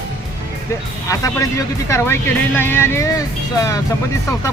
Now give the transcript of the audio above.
ते आतापर्यंत योग्य ती कारवाई केलेली नाही आणि संबंधित संस्था.